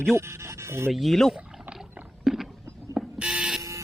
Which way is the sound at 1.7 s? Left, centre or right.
Right.